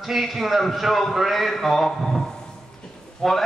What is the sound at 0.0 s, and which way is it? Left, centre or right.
A man's voice, centre.